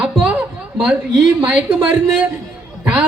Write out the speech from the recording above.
അപ്പോ ഈ മയക്കുമരുന്ന്.